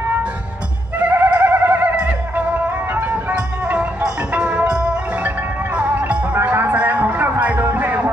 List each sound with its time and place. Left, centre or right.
0.9 s music: right